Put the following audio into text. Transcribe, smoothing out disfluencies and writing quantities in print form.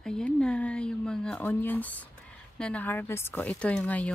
Ayan na, yung mga onions na na-harvest ko. Ito yung ngayon.